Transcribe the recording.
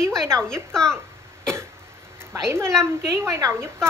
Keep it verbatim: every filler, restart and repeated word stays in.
Quay đầu giúp con. bảy mươi lăm ki lô gam quay đầu giúp con.